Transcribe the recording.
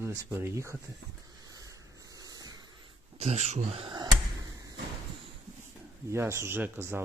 Переїхати. Та що? Я ж вже казав.